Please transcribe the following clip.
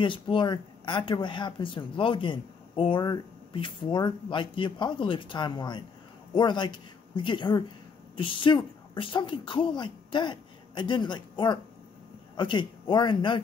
Explore after what happens in Logan, or before, like, the Apocalypse timeline, or like we get her the suit or something cool like that. And then like, or okay, or another.